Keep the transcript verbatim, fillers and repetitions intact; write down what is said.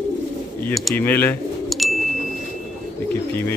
ये फीमेल है, देखिए फीमेल।